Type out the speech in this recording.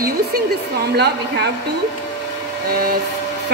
Using this formula, we have to